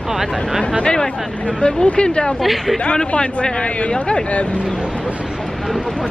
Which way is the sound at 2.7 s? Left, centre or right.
Left.